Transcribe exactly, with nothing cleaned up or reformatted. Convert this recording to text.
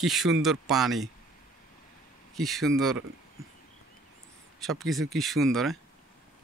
কি সুন্দর পানি, কি সুন্দর সব কিছু, কি সুন্দর। হ্যাঁ?